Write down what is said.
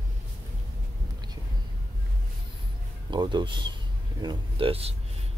Okay. All those, you know, that's.